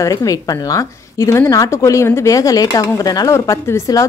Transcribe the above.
வரைக்கும் வெயிட் பண்ணலாம். இது வந்து நாட்டுக்கோழி வந்து வேக லேட் ஆகுங்கிறதுனால ஒரு 10 விசிலாவது.